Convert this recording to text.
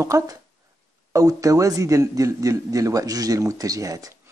النقط أو التوازي ديال جوج ديال المتجهات.